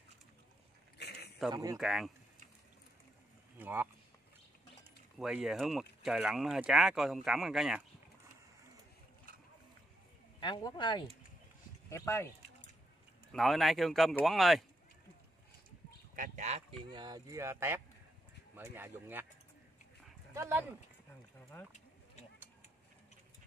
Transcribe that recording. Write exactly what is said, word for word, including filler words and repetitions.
Tôm cũng càng ngọt. Quay về hướng mặt trời lặn nó hơi chá, coi thông cảm nha cả nhà. Ăn quốc ơi, đẹp ơi. Nội nay kêu ăn cơm của quán ơi. Cá chả chiên với tép mời nhà dùng nha. Có linh.